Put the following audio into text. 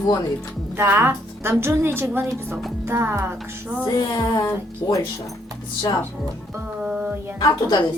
Червоний. Да. Там джунглі і червоний пісок. Так, що Це Польща. США, похоже. Я не А тут десь.